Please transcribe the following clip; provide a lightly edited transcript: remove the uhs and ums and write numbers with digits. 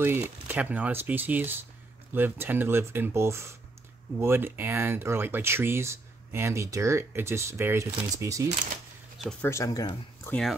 Capnodta species tend to live in both wood and or like trees and the dirt. It just varies between species. So first I'm gonna clean out.